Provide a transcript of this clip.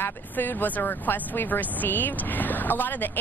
Rabbit food was a request we've received. A lot of the